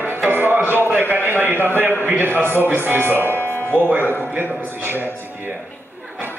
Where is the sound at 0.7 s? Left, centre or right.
Right.